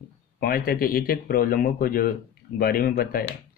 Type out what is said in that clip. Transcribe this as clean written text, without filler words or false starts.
5 तक के एक एक प्रॉब्लमों को जो बारे में बताया।